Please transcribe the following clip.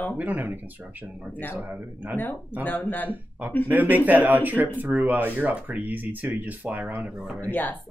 We don't have any construction in Northeast Ohio, do we? None? No, no, none. They make that trip through Europe pretty easy too. You just fly around everywhere, right? Yes.